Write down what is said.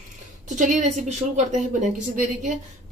तो चलिए रेसिपी शुरू करते हैं बिना किसी देरी के।